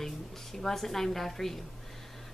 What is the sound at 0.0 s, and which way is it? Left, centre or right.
A woman's voice, centre.